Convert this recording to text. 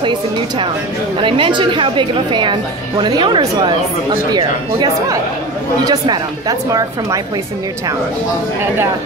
Place in Newtown. And I mentioned how big of a fan one of the owners was of beer. Well, guess what? You just met him. That's Mark from My Place in Newtown. And